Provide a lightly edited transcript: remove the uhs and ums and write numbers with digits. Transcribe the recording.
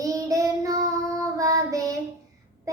வீடு நோவவே.